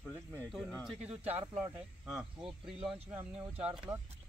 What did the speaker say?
तो प्रोजेक्ट में है क्या? नीचे के जो चार प्लॉट है, वो प्री लॉन्च में हमने वो चार प्लॉट।